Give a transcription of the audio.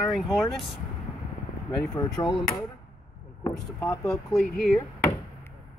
Wiring harness, ready for a trolling motor. Of course, the pop-up cleat here.